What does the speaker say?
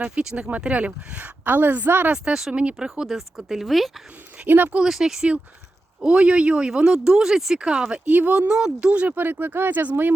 Графічних матеріалів. Але зараз те, що мені приходить з Котельви і навколишніх сіл, ой-ой-ой, воно дуже цікаве і воно дуже перекликається з моїм.